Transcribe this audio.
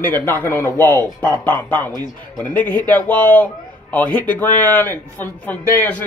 Nigga knocking on the wall, bam, bam, bam. When a nigga hit that wall or hit the ground and from dancing.